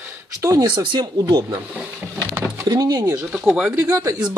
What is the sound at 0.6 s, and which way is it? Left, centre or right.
Speech, right.